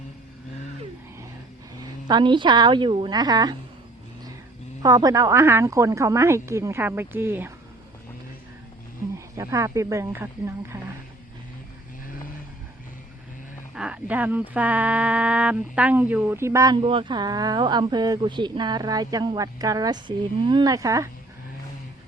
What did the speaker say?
ตอนนี้เช้าอยู่นะคะ พอเพิ่นเอาอาหารคนเขามาให้กินค่ะเมื่อกี้ จะพาไปเบิงค่ะพี่น้องค่ะอดัมฟาร์มตั้งอยู่ที่บ้านบัวขาวอำเภอกุฉินารายณ์จังหวัดกาฬสินธุ์นะคะ